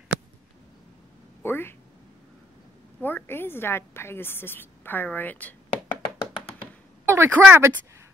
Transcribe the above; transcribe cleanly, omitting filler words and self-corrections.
Where is that Pegasus pirate? Holy crap, it's...